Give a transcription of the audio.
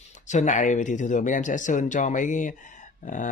Sơn lại thì thường thường bên em sẽ sơn cho mấy cái.